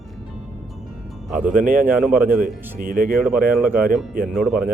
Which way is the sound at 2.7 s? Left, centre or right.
Right.